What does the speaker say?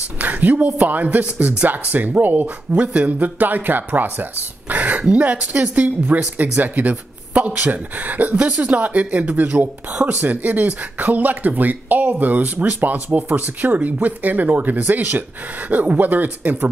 You will find this exact same role within the DICAP process. Next is the risk executive function. This is not an individual person. It is collectively all those responsible for security within an organization, whether it's